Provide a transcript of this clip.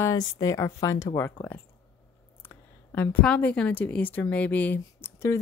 They are fun to work with. I'm probably going to do Easter maybe through